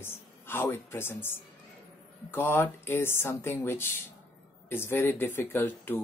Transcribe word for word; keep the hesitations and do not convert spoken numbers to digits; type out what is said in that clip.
How it presents. God is something which is very difficult to.